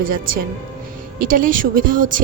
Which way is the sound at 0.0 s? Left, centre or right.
Right.